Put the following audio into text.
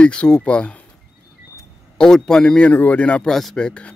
Big Super out on the main road in a Prospect.